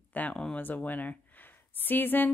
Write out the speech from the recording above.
That one was a winner. Season.